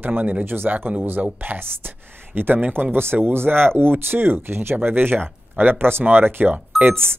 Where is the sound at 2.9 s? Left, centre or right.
Right.